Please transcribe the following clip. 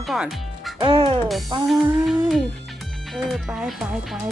ก่อน เออ ไป เออ ไปไปไป